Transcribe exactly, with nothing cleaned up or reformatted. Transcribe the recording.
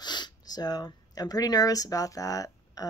So I'm pretty nervous about that.